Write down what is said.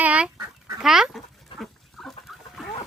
আয়, খা।